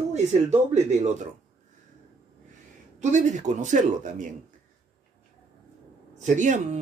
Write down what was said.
Es el doble del otro. Tú debes de conocerlo también. Sería